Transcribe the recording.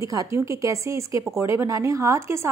दिखाती हूँ कि कैसे इसके पकौड़े बनाने। हाथ के साथ।